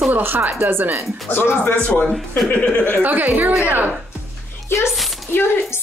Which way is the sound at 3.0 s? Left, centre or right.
Right.